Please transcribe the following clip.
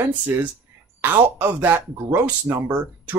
Expenses out of that gross number to